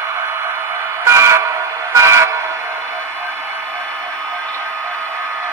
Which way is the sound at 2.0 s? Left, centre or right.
Right.